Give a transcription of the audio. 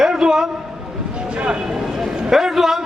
Erdoğan.